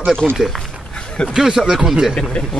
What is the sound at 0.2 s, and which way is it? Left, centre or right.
Speech, centre.